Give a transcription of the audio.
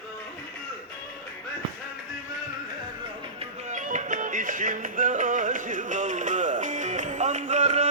Ben sevdim eller aldı da içimde acı kaldı. Ankara.